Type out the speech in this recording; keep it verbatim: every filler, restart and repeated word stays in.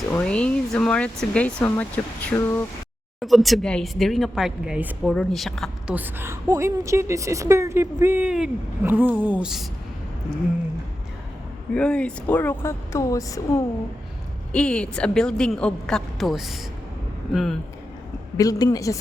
Uy, zumoretsu guys, mama chup chup. So guys, diri nga part guys, puro ni siya cactus. O M G, this is very big. Gross. Mm. Guys, puro cactus. Oh. It's a building of cactus. Mm. Building na siya.